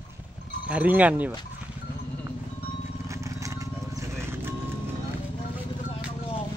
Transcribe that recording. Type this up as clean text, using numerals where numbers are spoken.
Garingan nih, Pak.